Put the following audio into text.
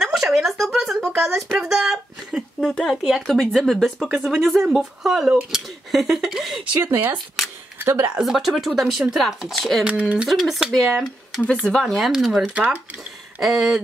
Musiał je na 100% pokazać, prawda? No tak, jak to myć zęby bez pokazywania zębów? Halo! Świetne jest. Dobra, zobaczymy, czy uda mi się trafić. Zrobimy sobie wyzwanie numer 2.